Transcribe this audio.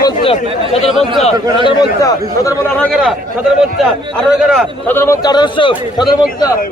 50, 17 50, 17 50, 17 50, 18 11, 17 50, 18 11, 17 50, 1800, 17 50।